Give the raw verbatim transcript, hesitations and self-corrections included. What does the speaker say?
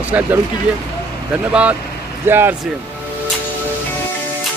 Subscribe जरूर कीजिए। धन्यवाद। जय R C M.